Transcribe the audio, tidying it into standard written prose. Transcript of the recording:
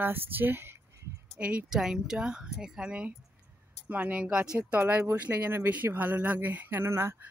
আসছে এই টাইমটা এখানে, মানে গাছের তলায় বসলে যেন বেশি ভালো লাগে, কেননা।